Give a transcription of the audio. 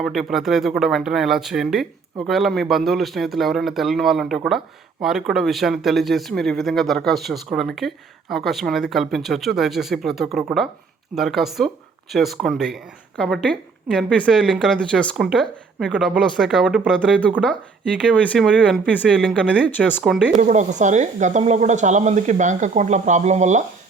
కాబట్టి ప్రతి రైతు కూడా వెంటనే ఇలా చేయండి. ఒకవేళ మీ బంధువులు, స్నేహితులు ఎవరైనా తెలియని వాళ్ళు ఉంటే కూడా వారికి కూడా విషయాన్ని తెలియజేసి మీరు ఈ విధంగా దరఖాస్తు చేసుకోవడానికి అవకాశం అనేది కల్పించవచ్చు. దయచేసి ప్రతి ఒక్కరు కూడా దరఖాస్తు చేసుకోండి. కాబట్టి ఎన్పిసిఐ లింక్ అనేది చేసుకుంటే మీకు డబ్బులు వస్తాయి. కాబట్టి ప్రతి రైతు కూడా ఈకేవైసీ మరియు ఎన్పిసిఐ లింక్ అనేది చేసుకోండి. మీరు కూడా ఒకసారి గతంలో కూడా చాలామందికి బ్యాంక్ అకౌంట్ల ప్రాబ్లం వల్ల